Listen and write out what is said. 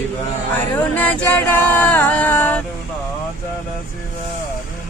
Aruna Jada. Arunachal Shiva.